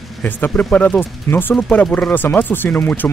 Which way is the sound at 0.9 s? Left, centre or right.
Left.